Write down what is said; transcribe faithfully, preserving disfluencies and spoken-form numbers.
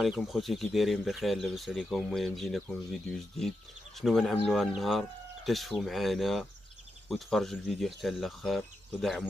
عليكم خوتي، كي دايرين؟ بخير، لاباس عليكم؟ المهم جيناكم فيديو جديد. شنو بنعملوا هالنهار؟ اكتشفوا معانا وتفرجوا الفيديو حتى الآخر ودعموا.